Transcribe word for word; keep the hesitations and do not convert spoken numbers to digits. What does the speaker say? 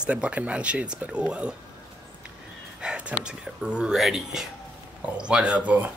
The bucket man shades, but oh well. Time to get ready or whatever.